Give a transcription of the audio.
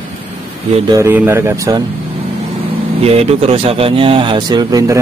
Ya, dari merek Epson. Yaitu kerusakannya hasil printernya.